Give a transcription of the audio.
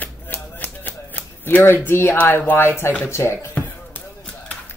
You're a DIY type of chick.